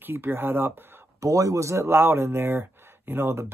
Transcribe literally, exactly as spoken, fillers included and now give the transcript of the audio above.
Keep your head up. Boy, was it loud in there. You know, the